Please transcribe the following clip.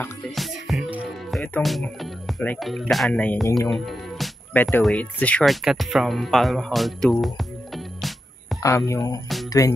Practice. So itong like daan na yan, yun yung Bettaway. It's the shortcut from Palma Hall to yung Twin.